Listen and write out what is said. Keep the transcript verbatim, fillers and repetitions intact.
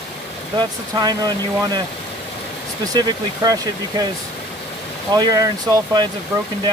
That's the time when you want to specifically crush it, because all your iron sulfides have broken down.